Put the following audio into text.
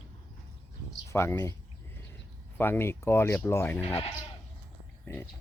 ฝั่งนี้ ฝั่งนี้ก็เรียบร้อยนะครับ นี่